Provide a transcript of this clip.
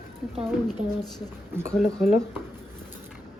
এটা উল্টে গেছে। খোলো খোলো।